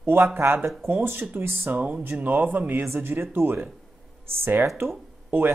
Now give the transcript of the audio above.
ou a cada constituição de nova mesa diretora. Certo ou